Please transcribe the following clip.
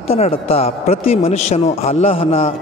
ಮಾತನಾಡುತ್ತಾ, ಪ್ರತಿ ಮನುಷ್ಯನು ಅಲ್ಲಾಹನ